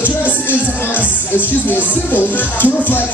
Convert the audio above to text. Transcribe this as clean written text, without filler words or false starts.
Dress is assembled to reflect.